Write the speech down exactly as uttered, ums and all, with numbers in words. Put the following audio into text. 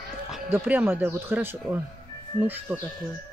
Да прямо, да, вот хорошо. О, ну что такое?